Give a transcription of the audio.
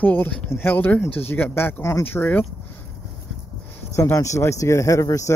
Pulled and held her until she got back on trail. Sometimes she likes to get ahead of herself.